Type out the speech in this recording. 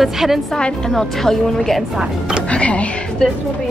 Let's head inside and I'll tell you when we get inside. Okay, this will be